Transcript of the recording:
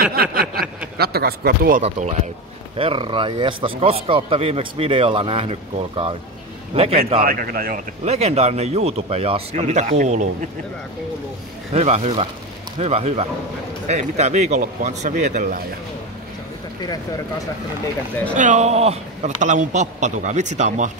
Kattokaa, kuka tuolta tulee. Herra jestas, koska ootte viimeksi videolla nähnyt, kuulkaa. Aika kyllä joo. Legendaarinen YouTube-Jaska, mitä kuuluu? Hyvä kuuluu. Hyvä, hyvä. Hyvä, hyvä. Ei mitään, viikonloppua tässä vietellään. Ja Se on nyt direktöörin kanssa lähtenyt liikenteeseen. Joo. Kato tällä mun pappatuka. Vitsi, tää on mahtava.